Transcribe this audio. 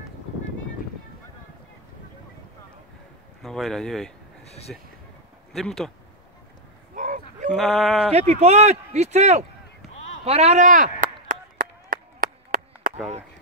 No vajda, dívej. Dej mu to. Ne. Štěpi, pojď, výstřel! Paráda! Právě.